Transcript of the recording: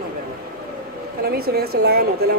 হবে আমার। তাহলে আমি ইসোফেগাসটা লাগানো, তাহলে।